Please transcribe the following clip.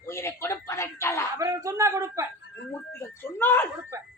உயிரை கொடுப்பதற்கல்ல. அவர்கள் சொன்னா கொடுப்பேன். மும்மூர்த்திகள் சொன்னால் கொடுப்பேன்.